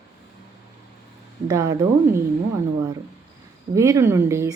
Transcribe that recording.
Dodanim అనువారు. వీరి నుండి.